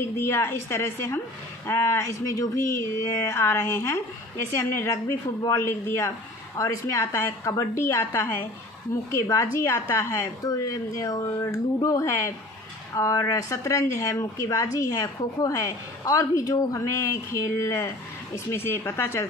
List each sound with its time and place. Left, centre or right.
0.2 s speech: left
6.6 s a woman's voice: left
7.0 s a woman's voice: left
7.4 s a woman's voice: left
10.1 s a woman's voice: left